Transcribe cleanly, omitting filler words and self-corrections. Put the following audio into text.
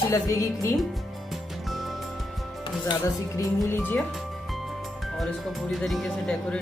लगेगी क्रीम, ज़्यादा सी क्रीम ही लीजिए और इसको पूरी तरीके से डेकोरेट।